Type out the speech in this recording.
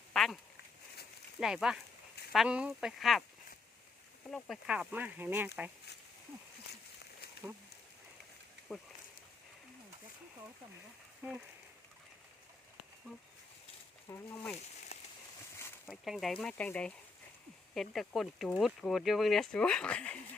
ปัง ได้ปะ ปังไปคาบ ลงไปคาบมาให้แม่ไป พุ้น หาหน่อไม้ ไปจังใดมาจังใด เห็นแต่ก้นจูดกูดอยู่เบิ่งเนี่ยสู